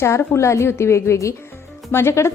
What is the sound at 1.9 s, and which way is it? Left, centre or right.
Speech, left.